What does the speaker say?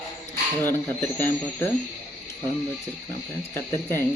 கருவாடும் கத்திரிக்காயும் போட்டு குழம்பு வச்சுருக்கிறேன் ஃப்ரெண்ட்ஸ். கத்திரிக்காய்.